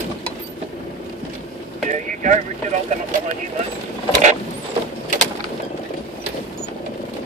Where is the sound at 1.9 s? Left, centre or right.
Right.